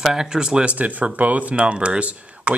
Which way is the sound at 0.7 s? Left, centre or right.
Right.